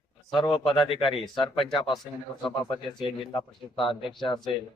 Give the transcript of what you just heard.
सर्व पदाधिकारी, सरपंचापासून सभापती असेल, जिल्हा परिषदचा अध्यक्ष असेल.